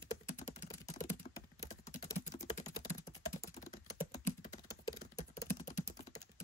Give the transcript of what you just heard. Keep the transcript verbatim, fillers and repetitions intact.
(no speech)